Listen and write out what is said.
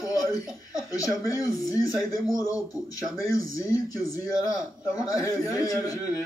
Pô, aí eu chamei o Zinho, isso aí demorou, pô. Chamei o Zinho, que o Zinho era Tava confiante, resenha, né? Júnior.